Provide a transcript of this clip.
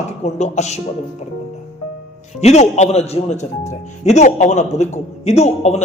ಹಾಕಿಕೊಂಡು ಆಶೀರ್ವಾದವನ್ನು ಪಡ್ಕೊಂಡ. ಇದು ಅವನ ಜೀವನ ಚರಿತ್ರೆ, ಇದು ಅವನ ಬದುಕು, ಇದು ಅವನ.